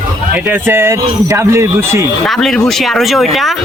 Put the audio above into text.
এটা হচ্ছে ডাবলির বুসি। ডাবলির ভুসি। আর ওই যে ওইটা?